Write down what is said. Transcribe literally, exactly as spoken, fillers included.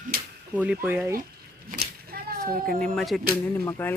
కూలిపోయాయి. So ఇక్కడ నిమ్మ చెట్టు ఉంది, నిమ్మకాయలు.